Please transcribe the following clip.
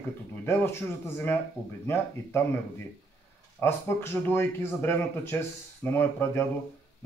Като дойде в чуждата земя, обедня и там ме роди. Аз пък, жадувайки за древната чест на моя прадядо,